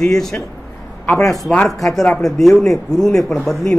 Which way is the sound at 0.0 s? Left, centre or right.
Centre.